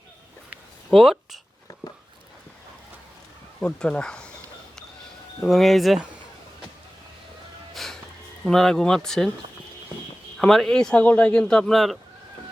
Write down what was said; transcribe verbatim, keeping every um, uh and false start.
ওঠ, উঠবে না। এবং এই যে ওনারা ঘুমাচ্ছেন। আমার এই ছাগলটা কিন্তু আপনার।